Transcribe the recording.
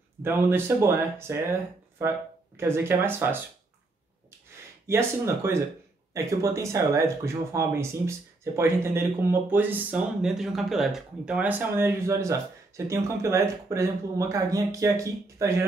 Então, é uma notícia boa, né? Isso aí quer dizer que é mais fácil. E a segunda coisa é que o potencial elétrico, de uma forma bem simples, você pode entender ele como uma posição dentro de um campo elétrico. Então essa é a maneira de visualizar. Você tem um campo elétrico, por exemplo, uma carguinha aqui e aqui, que está gerando